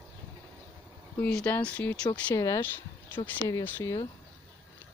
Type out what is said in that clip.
Bu yüzden suyu çok sever. Çok seviyor suyu.